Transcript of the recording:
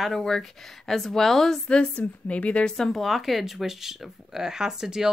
Shadow work, as well as this, maybe there's some blockage which has to deal